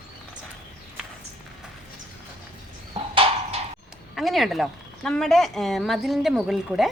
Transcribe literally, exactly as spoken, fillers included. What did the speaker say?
അങ്ങനെയുണ്ടല്ലോ, നമ്മുടെ മതിലിന്റെ മുകളിൽ കൂടെ.